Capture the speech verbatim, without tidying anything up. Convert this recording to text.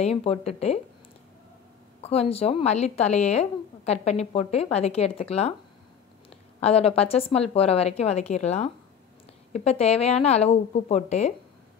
அதையும் போட்டுட்டு கொஞ்சம் மல்லித்தழையை கட் பண்ணி போட்டு வதக்கி எடுத்துக்கலாம். அதோட பச்சை ஸ்மெல் போகிற வரைக்கும் வதக்கிடலாம். இப்போ தேவையான அளவு உப்பு போட்டு.